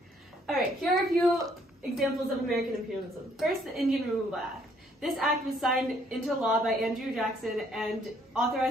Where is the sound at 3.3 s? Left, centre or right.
Centre.